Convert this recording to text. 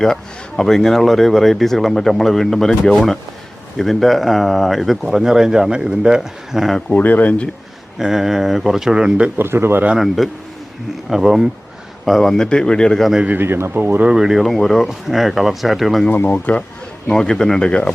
അപ്പോൾ ഇങ്ങനെയുള്ളൊരു വെറൈറ്റീസുകളും മറ്റും നമ്മൾ വീണ്ടും വരും. ഗൗണ് ഇതിന്റെ ഇത് കുറഞ്ഞ റേഞ്ചാണ്. ഇതിന്റെ കൂടിയ റേഞ്ച് കുറച്ചുകൂടെ ഉണ്ട്, കുറച്ചുകൂടി വരാനുണ്ട്. അപ്പം അത് വന്നിട്ട് വീഡിയോ എടുക്കാൻ വേണ്ടിയിരിക്കുകയാണ്. അപ്പോൾ ഓരോ വീഡിയോകളും ഓരോ കളർ ചാർട്ടുകളും നിങ്ങൾ നോക്കുക, നോക്കി തന്നെ എടുക്കുക.